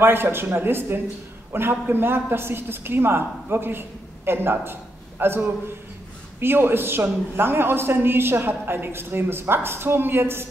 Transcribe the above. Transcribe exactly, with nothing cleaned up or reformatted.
War ich als Journalistin und habe gemerkt, dass sich das Klima wirklich ändert. Also Bio ist schon lange aus der Nische, hat ein extremes Wachstum jetzt.